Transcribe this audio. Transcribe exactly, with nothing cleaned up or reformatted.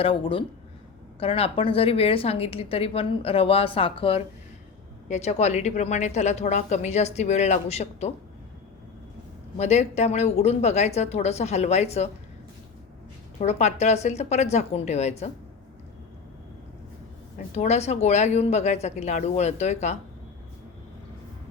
जरा उघडून, कारण आपण जरी वेळ सांगितली तरी पण रवा, साखर याच्या क्वालिटीप्रमाणे त्याला थोडा कमी जास्ती वेळ लागू शकतो मध्ये, त्यामुळे उघडून बघायचं, थोडंसं हलवायचं, थोडं पातळ असेल तर परत झाकून ठेवायचं आणि थोडासा गोळा घेऊन बघायचा की लाडू वळतोय का.